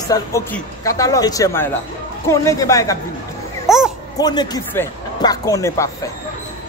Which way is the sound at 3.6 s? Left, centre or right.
Centre.